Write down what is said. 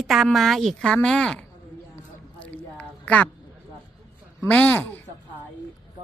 ตามมาอีกคะแม่ กับ แม่ ลูกสะใภ้